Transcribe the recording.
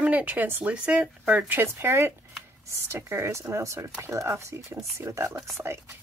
Permanent translucent or transparent stickers, and I'll sort of peel it off so you can see what that looks like.